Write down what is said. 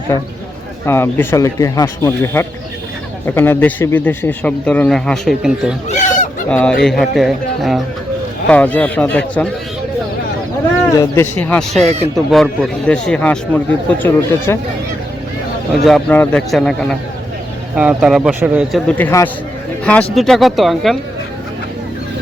এটা বিশাল একটি হাঁস মুরগি হাট। এখানে দেশি বিদেশি সব ধরনের হাঁসই কিন্তু এই হাটে পাওয়া যায়। আপনারা দেখছেন যে দেশি হাঁসে কিন্তু ভরপুর, দেশি হাঁস মুরগি প্রচুর উঠেছে। ওই যে আপনারা দেখছেন এখানে তারা বসে রয়েছে। দুটি হাঁস, হাঁস দুটা কত আঙ্কেল?